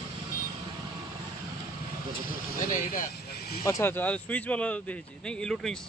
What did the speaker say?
ଆଚ୍ଛା, ଆଚ୍ଛା, ଆଉ ସୁଇଚ୍ ବାଲା ହେଇଛି ନାଇଁ, ଇଲେକ୍ଟ୍ରୋନିକ୍ସ।